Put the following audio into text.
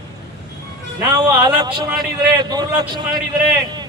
ನಾವು ಅಲಕ್ಷ್ಯ ಮಾಡಿದ್ರೆ, ದುರ್ಲಕ್ಷ್ಯ ಮಾಡಿದ್ರೆ.